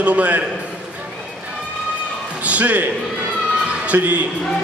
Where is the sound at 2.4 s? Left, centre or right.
Right.